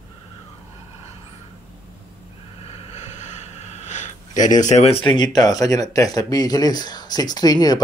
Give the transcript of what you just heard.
Dia ada 7 string gitar, saja nak test, tapi actually 6 string je.